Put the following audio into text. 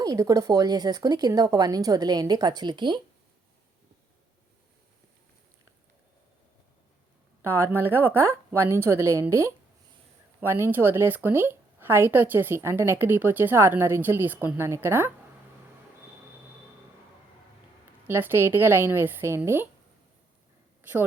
ఇది కూడా ఫోల్డ్ చేసేసుకుని కింద ఒక 1 ఇంచ్ వదిలేయండి ఖర్చులకి. నార్మల్గా ఒక 1 ఇంచ్ వదిలేయండి. 1 ఇంచ్ వదిలేసుకుని హైట్ వచ్చేసి అంటే నెక్ డీప్ వచ్చేసి 6.5 ఇంచులు తీసుకుంటున్నాను ఇక్కడ. ఇలా స్ట్రైట్గా లైన్ వేసేయండి.